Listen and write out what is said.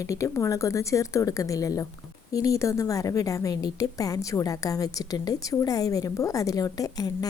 വേണ്ടിയിട്ട് മുളകൊന്നും ചേർത്ത് കൊടുക്കുന്നില്ലല്ലോ. ഇനി ഇതൊന്ന് വറവിടാൻ വേണ്ടിയിട്ട് പാൻ ചൂടാക്കാൻ വെച്ചിട്ടുണ്ട്. ചൂടായി വരുമ്പോൾ അതിലോട്ട് എണ്ണ.